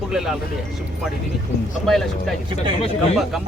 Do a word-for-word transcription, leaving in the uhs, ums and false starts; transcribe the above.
ಕಂಬಗಳೆಲ್ಲ already shift ಮಾಡಿದ್ದೀವಿ. ಕಂಬ ಎಲ್ಲ ಶಿಫ್ಟ್ ಆಗಿದೆ. ಕಂಬ ಕಂಬ.